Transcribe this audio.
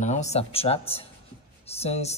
Now subtract, since